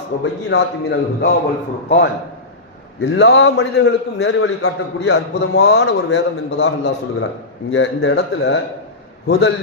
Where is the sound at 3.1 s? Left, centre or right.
Left.